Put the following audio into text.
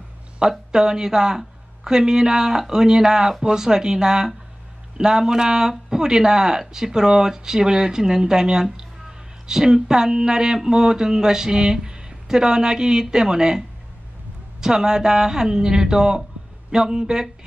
어떤 이가 금이나 은이나 보석이나 나무나 풀이나 짚으로 집을 짓는다면 심판날에 모든 것이 드러나기 때문에 저마다 한 일도 명백해.